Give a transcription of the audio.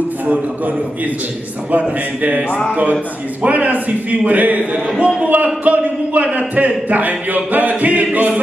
For the God of Israel. Bwana And then got his Bwana asifiwe. Praise the Lord. Mungu wako ni Mungu anatenda. And your God is a Lakini God.